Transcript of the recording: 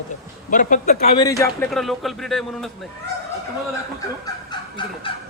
बरं, फक्त कावेरी जे आपल्याकडे लोकल ब्रीड आहे म्हणूनच नाही, तर तुम्हाला दाखवतो इकडे.